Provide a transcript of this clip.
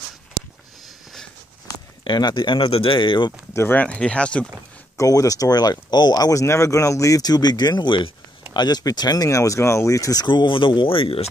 And at the end of the day, Durant, he has to go with a story like, oh, I was never going to leave to begin with. I just pretending I was going to leave to screw over the Warriors.